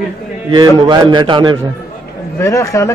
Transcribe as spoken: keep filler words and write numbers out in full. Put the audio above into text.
ये mobile net आने से? मेरा ख्याल है।